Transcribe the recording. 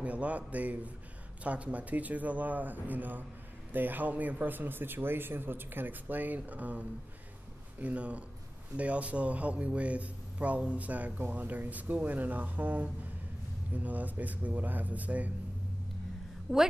Me a lot. They've talked to my teachers a lot. They help me in personal situations, which I can't explain. They also help me with problems that go on during school and at home. That's basically what I have to say. What